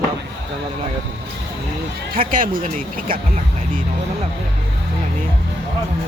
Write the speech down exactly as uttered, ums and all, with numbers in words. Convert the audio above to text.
ยอมรับได้ครับผม อืมถ้าแก้มือกันอีกพิกัดน้ำหนักไหนดีน้อง น้ำหนักนี้ น้ำหนักนี้